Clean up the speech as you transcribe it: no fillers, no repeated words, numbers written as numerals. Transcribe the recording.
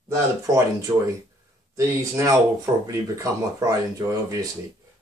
They're the pride and joy. These now will probably become my pride and joy, obviously.